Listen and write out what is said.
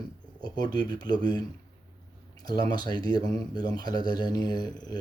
অপর দুই বিপ্লবী আল্লামা সাঈদী এবং বেগম খালেদা জিয়া নিয়ে।